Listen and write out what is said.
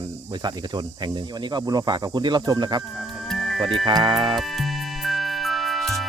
บริษัทเอกชนแห่งหนึ่งวันนี้ก็เอาบุญมาฝากขอบคุณที่รับชมนะครับ สวัสดีครับ